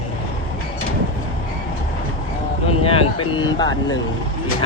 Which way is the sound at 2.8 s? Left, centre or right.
Left.